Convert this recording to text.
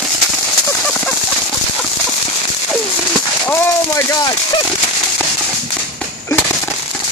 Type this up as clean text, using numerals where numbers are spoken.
Oh my God.